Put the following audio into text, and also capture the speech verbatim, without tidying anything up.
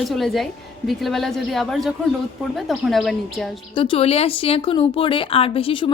চলে যাই। বিকেলবেলা যদি আবার যখন রোদ পড়বে তখন আবার নিচে আসবো। তো চলে আসছি এখন উপরে, আর বেশি সময়।